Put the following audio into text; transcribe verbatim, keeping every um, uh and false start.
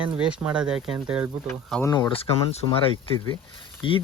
ಏನು ವೇಸ್ಟ್ ಮಾಡೋದು ಯಾಕೆ ಅಂತ ಹೇಳ್ಬಿಟ್ಟು ಅವನ್ನು ಒಡೆಸ್ಕೊಂಬಂದು ಸುಮಾರಾಗಿ ಇಕ್ತಿದ್ವಿ. ಈ.